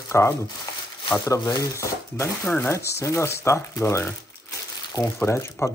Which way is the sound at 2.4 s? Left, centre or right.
Left.